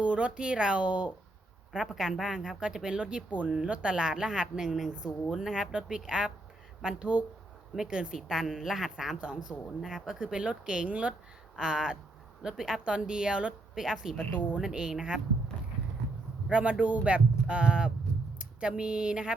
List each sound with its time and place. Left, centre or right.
0.0 s speech: centre
14.2 s speech: left
14.6 s speech: centre
16.5 s speech: centre